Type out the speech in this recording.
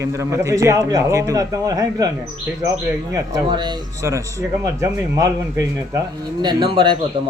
કેન્દ્રમાંથી એટલે પછી આપણે જે તમને કીધું. હવામાન તમારે સાંભળ્યા ને પછી તો આપણે અહીંયા જ જવું. અમારે સરસ. એક અમારે જમીન માલવન કરીને હતા. એમને નંબર આપ્યો તમારો.